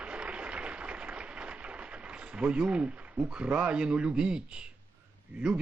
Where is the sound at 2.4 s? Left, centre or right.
Right.